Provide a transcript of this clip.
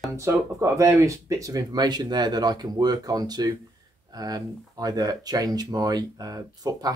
So I've got various bits of information there that I can work on to either change my footpath.